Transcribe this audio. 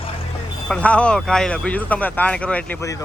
પણ લાવો, ખાઈ લો. બીજું તો તમે તાણ કરો એટલી બધી તો.